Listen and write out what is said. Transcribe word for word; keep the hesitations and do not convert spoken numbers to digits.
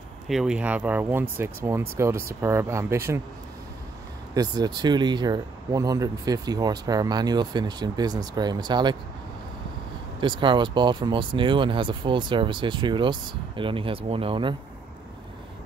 Here we have our one six one Skoda Superb Ambition. This is a two litre one hundred and fifty horsepower manual finished in business grey metallic. This car was bought from us new and has a full service history with us. It only has one owner.